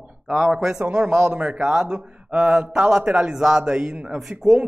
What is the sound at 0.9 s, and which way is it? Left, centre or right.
A man's voice, centre.